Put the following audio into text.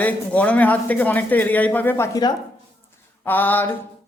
গরমের হাত থেকে অনেকটা রেহাই পাবে পাখিরা। আর